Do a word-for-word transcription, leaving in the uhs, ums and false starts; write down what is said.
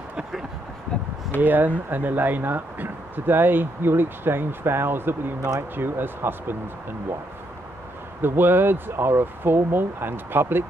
Ian and Elena, today you will exchange vows that will unite you as husband and wife. The words are of formal and public